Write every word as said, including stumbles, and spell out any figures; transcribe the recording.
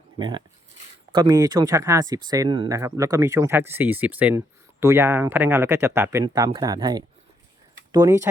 เห็นไหมฮะ ก็มีช่วงชัก ห้าสิบ เซนนะครับ แล้วก็มีช่วงชัก สี่สิบ เซน ตัวยางพนักงานเราก็จะตัดเป็นตามขนาดให้ ตัวนี้ใช้